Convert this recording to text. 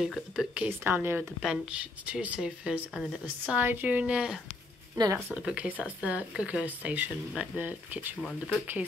We've got the bookcase down there with the bench, two sofas and a little side unit. No, that's not the bookcase, that's the cooker station, like the kitchen one. The bookcase.